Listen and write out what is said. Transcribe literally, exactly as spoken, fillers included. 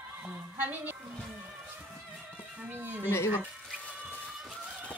응, 하민이. 하민이는 이거.